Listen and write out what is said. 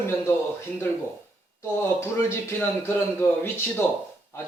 면도 힘들고 또 불을 지피는 그런 그 위치도 아주.